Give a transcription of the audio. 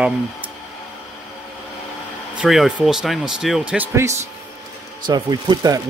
304 stainless steel test piece. So if we put that